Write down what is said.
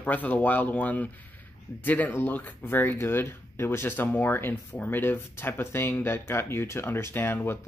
Breath of the Wild one didn't look very good. It was just a more informative type of thing that got you to understand what